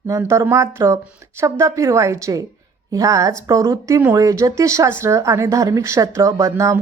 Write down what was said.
नंतर मात्र शब्द फिरवायचे. ह्याच प्रवृत्तीमुळे ज्योतिषशास्त्र आणि धार्मिक क्षेत्र बदनाम.